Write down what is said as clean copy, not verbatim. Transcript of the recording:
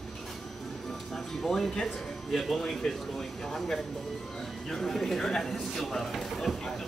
You bullying kids? Yeah, bullying kids, bullying kids. Oh, I'm getting bullied. You're at his skill level.